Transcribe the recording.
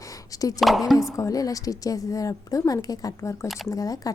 Stitch అయితే వేసుకోవాలి. ఇలా స్టిచ్ చేసేటప్పుడు మనకి కట్ వర్క్ వచ్చింది కదా, కట్.